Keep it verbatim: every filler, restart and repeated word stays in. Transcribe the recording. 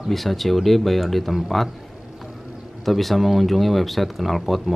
Bisa C O D, bayar di tempat, atau bisa mengunjungi website knalpot.